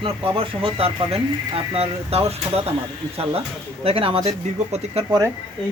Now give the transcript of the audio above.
আপনার কভার সহ তার পাবেন, আপনার তাও সাদা তামার ইনশাল্লাহ। দেখেন আমাদের দীর্ঘ প্রতীক্ষার পরে এই।